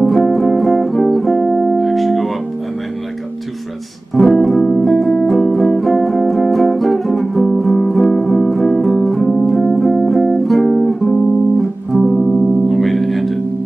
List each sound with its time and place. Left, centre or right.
0.0 s music: centre
4.1 s music: centre
12.3 s music: right
12.6 s music: centre